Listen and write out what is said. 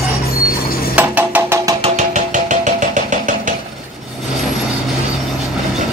(no speech)